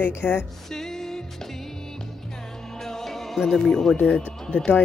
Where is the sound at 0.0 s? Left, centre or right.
Left.